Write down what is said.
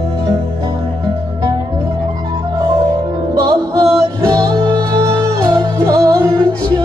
Bahara.